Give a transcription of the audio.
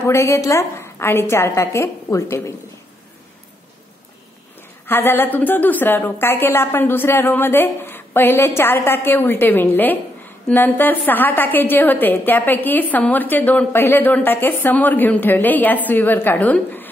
पुढे घेतला आणि 4 टाके उलटे विणले. हा झाला तुमचा दुसरा रो. काय केलं आपण दुसऱ्या रो मध्ये? पहिले 4 टाके उलटे विणले, नंतर 6 टाके जे होते त्यापैकी समोरचे दोन, पहिले 2 टाके समोर घेऊन ठेवले या सुईवर काढून.